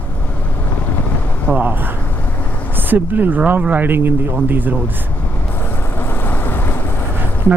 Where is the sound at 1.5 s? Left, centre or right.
Right.